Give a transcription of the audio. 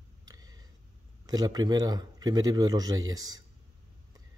De la primer libro de los Reyes.